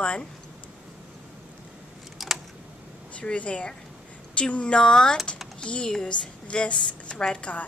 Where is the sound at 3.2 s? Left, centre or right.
Left.